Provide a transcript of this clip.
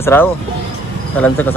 राव. चलांचं कसं.